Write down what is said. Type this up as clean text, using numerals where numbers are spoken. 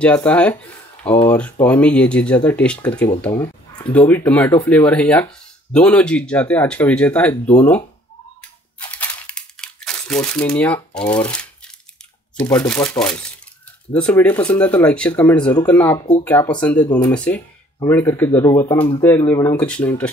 जाता है और टॉय में ये जीत जाता है। टेस्ट करके बोलता हूँ मैं। दो भी टोमेटो फ्लेवर है यार, दोनों जीत जाते हैं। आज का विजेता है दोनों, स्पोर्ट्समेनिया और super duper toys. दोस्तों वीडियो पसंद आए तो like share comment जरूर करना। आपको क्या पसंद है दोनों में से कमेंट करके जरूर बताना। मिलते हैं अगले वीडियो में कुछ नए इंटरेस्ट।